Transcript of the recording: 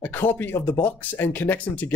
A copy of the box and connects them together.